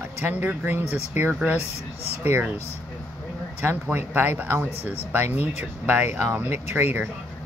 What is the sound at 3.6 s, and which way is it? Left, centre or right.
Speech, right.